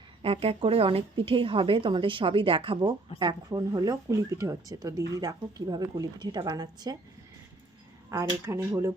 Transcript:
এক এক করে অনেক পিঠেই হবে, তোমাদের সবই দেখাবো। এখন হলো কুলি পিঠে হচ্ছে, তো দিদি দেখো কিভাবে কুলি পিঠেটা বানাচ্ছে। আর এখানে হলো।